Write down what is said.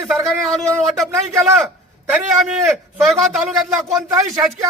सरकारने अनुदान वाटप नाही केलं तरी आम्ही सोयगाव तालुक्यातला कोणताही शासकीय.